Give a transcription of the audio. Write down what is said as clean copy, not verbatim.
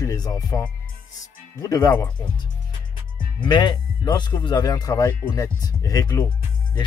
Les enfants, vous devez avoir honte. Mais lorsque vous avez un travail honnête, réglo, des